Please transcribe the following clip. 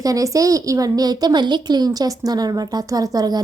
అనేసి ఇవన్నీ అయితే మళ్ళీ క్లీన్ చేస్తున్నాను అనమాట త్వర త్వరగా.